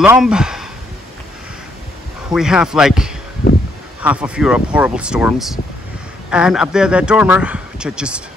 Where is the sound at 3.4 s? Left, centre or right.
Left.